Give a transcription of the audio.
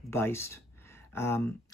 based.